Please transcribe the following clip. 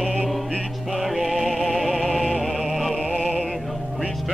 Each for all. We